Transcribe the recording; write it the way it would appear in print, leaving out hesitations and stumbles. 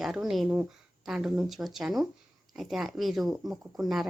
నేను తాండూరు నుంచి వచ్చాను. అయితే వీరు మొక్కుకున్నారు.